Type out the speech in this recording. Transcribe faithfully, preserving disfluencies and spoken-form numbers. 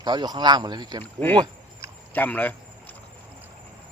ซอสอยู่ข้างล่างหมดเลยพี่เกม โอ้ย จำเลย